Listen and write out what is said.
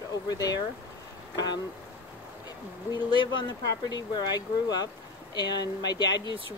Over there. We live on the property where I grew up, and my dad used to